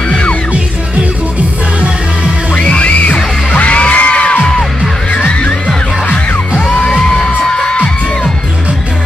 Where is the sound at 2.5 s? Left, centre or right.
Left.